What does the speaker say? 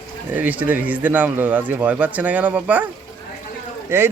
এই বৃষ্টিতে ভিজতে নামলো, আজকে ভয় পাচ্ছে না কেন বাবা? এই।